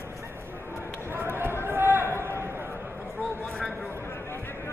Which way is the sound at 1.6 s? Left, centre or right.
Right.